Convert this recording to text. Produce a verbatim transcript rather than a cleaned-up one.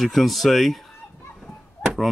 You can see from